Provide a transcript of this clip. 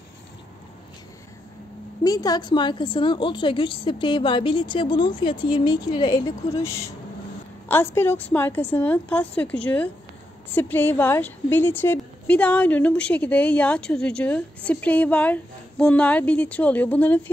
Mintax markasının ultra güç spreyi var. 1 litre, bunun fiyatı 22 lira 50 kuruş. Asperox markasının pas sökücü spreyi var. 1 litre. Bir de aynı ürünün bu şekilde yağ çözücü spreyi var. Bunlar 1 litre oluyor. Bunların